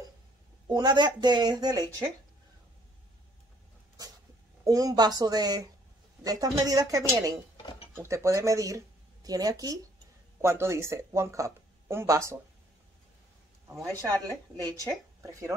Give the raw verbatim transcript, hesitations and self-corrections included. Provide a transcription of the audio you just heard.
Una de, de, de leche, un vaso de, de estas medidas que vienen. Usted puede medir, tiene aquí, ¿cuánto dice? One cup, un vaso. Vamos a echarle leche, prefiero.